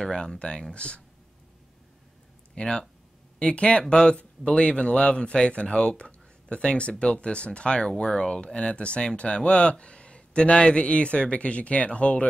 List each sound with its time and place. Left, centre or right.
0.0 s speech: centre
2.5 s speech: left
3.9 s speech: centre